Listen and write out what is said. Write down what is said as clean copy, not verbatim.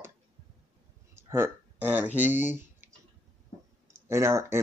Her and he and